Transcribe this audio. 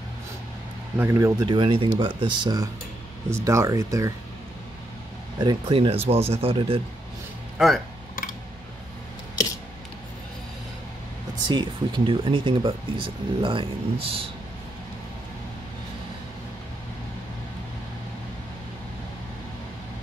I'm not going to be able to do anything about this dot right there. I didn't clean it as well as I thought I did. All right. Let's see if we can do anything about these lines.